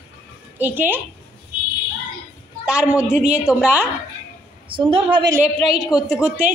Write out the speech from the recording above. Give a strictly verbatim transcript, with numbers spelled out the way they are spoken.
এঁকে তার মধ্যে দিয়ে তোমরা সুন্দরভাবে লেফট রাইট করতে করতে।